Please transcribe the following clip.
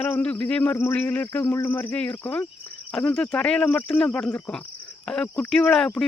வந்து இதே மாதிரி முள்ளியில் இருக்கிற முள் மாதிரி தான் இருக்கும். அது வந்து தரையில் மட்டும்தான் படர்ந்துருக்கும். அதாவது குட்டி விழா எப்படி.